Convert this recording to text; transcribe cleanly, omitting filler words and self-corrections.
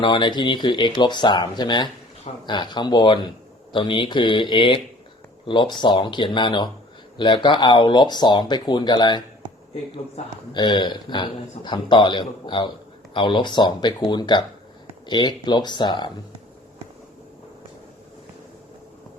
นในที่นี้คือ x ลบ3ใช่ไหม ครับ อ่ะข้างบน ตรงนี้คือ x ลบ2เขียนมาเนาะแล้วก็เอาลบ2ไปคูณกับอะไร x ลบ3 เอออ่ะทำต่อเร็ว เอาลบ2ไปคูณกับ x ลบ3